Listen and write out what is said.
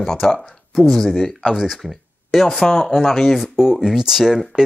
Pinta pour vous aider à vous exprimer. Et enfin, on arrive au huitième et